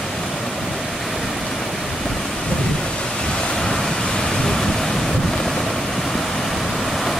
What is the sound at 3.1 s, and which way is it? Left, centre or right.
Waves, left.